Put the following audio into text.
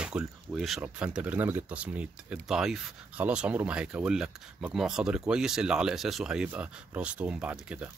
ياكل ويشرب. فانت برنامج التسميط الضعيف خلاص عمره ما هيكون لك مجموع خضري كويس اللي على أساسه هيبقى راس توم بعد كده.